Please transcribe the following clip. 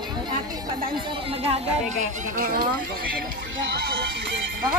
Ate, padaan sa naghagad. Oo. Baka.